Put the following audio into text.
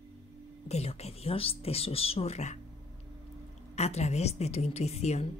de lo que Dios te susurra a través de tu intuición.